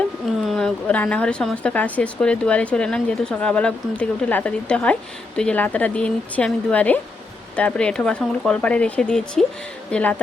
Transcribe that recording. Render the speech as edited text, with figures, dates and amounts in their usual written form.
রান্নাঘরের সমস্ত কাজ শেষ করে দুয়ারে চলে এলাম, যেহেতু সকালবেলা ঘুম থেকে উঠে লাতা দিতে হয়, তো এই যে লাতাটা দিয়ে নিচ্ছি আমি দুয়ারে। তারপরে এঁঠো বাসনগুলো কলপাড়ে রেখে দিয়েছি, যে লাতা।